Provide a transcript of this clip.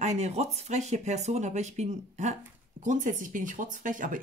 Eine rotzfreche Person, aber ich bin, grundsätzlich bin ich rotzfrech, aber